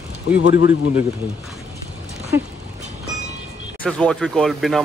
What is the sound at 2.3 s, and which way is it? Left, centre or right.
Dog, centre.